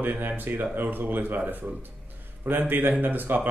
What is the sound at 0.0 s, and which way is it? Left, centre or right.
Speech, right.